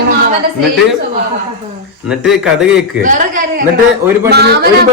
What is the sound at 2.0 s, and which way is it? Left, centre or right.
Speech, centre.